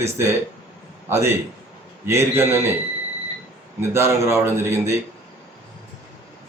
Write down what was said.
ఇస్తే అది air gun అని నిర్ధారణకు రావడం జరిగింది.